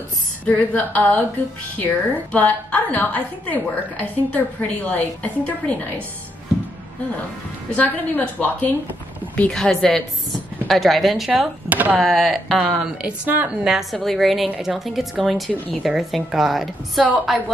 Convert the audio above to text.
They're the UGG Pure, but I don't know. I think they work. I think they're pretty nice. I don't know. There's not gonna be much walking because it's a drive-in show, but it's not massively raining. I don't think it's going to either, thank God. So I